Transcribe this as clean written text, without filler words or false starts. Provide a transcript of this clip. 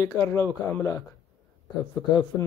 የቀረብክ አምላክ ከፍ ከፍ።